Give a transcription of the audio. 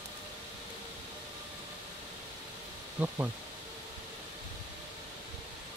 Nochmal.